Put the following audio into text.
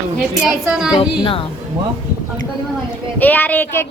हे प्यायचं नाही. ना. ए यार, एक एक.